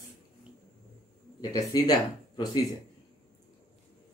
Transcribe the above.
Let us see the procedure.